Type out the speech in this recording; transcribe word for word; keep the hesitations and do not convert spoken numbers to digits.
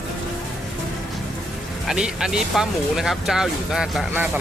อันนี้อันนี้ป้าหมูนะครับ เจ้าอยู่หน้าหน้าต